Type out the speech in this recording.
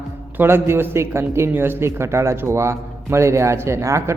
થોડાક દિવસથી કન્ટિન્યુઅસલી ઘટાડા જોવા મળી રહ્યા છે અને આ.